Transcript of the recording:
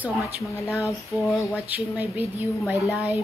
So much, mga love, for watching my video, my live.